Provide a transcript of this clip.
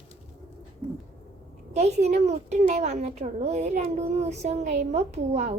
Guys, ഇതിന്റെ മുട്ടുണ്ടായി വന്നിട്ടുള്ളൂ. ഇത് 2-3 ദിവസം കഴിയുമ്പോൾ പൂവാവും.